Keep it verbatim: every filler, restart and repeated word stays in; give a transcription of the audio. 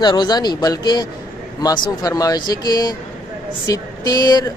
રોઝા નહીં, બલકે માસૂમ ફરમાવે છે કે સિત્તેર.